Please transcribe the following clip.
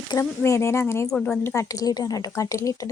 വിക്രം വേദേനെ അങ്ങനെ കൊണ്ടുവന്നിട്ട് കട്ടിലിട്ടാണ് കേട്ടോ. കട്ടിലിട്ടിട്ട്.